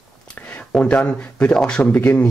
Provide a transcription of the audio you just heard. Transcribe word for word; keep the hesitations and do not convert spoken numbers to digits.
Und dann wird er auch schon beginnen,